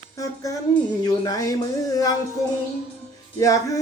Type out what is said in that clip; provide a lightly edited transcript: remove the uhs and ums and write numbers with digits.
ฮักกันอยู่ในเมืองกรุง อยากให้